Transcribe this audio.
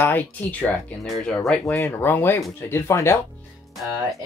T-track, and there's a right way and a wrong way, which I did find out.